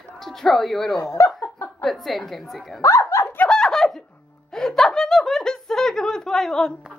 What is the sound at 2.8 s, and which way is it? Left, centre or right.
Speech, left.